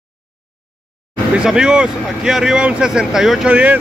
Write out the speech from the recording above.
Mis amigos, aquí arriba un 6810.